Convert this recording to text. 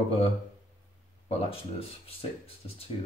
Rubber, well actually there's six, there's two.